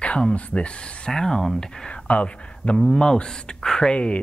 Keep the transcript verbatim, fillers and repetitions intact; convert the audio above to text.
Comes this sound of the most crazed.